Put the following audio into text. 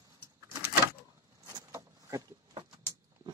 Kat.